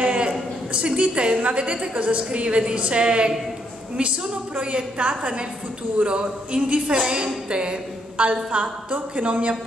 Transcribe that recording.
Sentite, ma vedete cosa scrive? Dice: mi sono proiettata nel futuro, indifferente al fatto che non mi